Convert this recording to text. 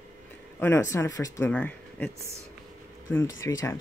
Oh no, it's not a first bloomer. It's bloomed 3 times.